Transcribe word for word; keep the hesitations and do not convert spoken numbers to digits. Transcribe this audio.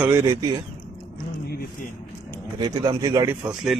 सगळी रेती आहे. रेतीत आमची गाडी फसलेली.